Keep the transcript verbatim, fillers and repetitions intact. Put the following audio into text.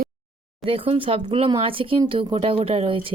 দেখুন, সবগুলো মাছ কিন্তু গোটা গোটা রয়েছে।